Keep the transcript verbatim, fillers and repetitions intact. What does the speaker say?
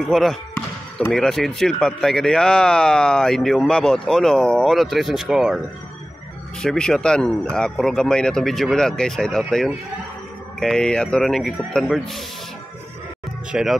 Kwara. Tumira si Edsel, patay ka diha. Hindi umabot. Uno, uno, tres ang score. Servisyo tan, uh, kuro gamay na itong video ba guys, side out na yun. Kay ato rin yung gikuptan birds. Side out.